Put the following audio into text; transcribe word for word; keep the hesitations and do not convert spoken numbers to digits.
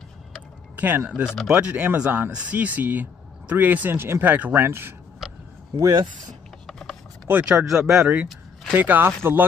Can this budget Amazon C C three eighths inch impact wrench with fully charged up battery take off the lug?